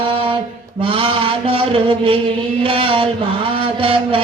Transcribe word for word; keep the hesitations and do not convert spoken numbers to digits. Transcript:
மானொரு விழியால் மாதவ.